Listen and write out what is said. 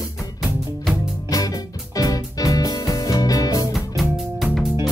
(no speech)